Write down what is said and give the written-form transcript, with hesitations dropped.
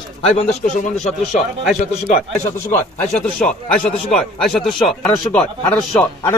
I 50 Kosala 50 1700, I 1700 কয়, I 1700 কয়, I 1700, I 1700 কয়, আই 1700, 1800 কয়, 1800।